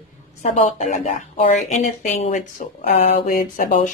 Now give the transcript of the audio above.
Sabaw talaga. Or anything with sabaw.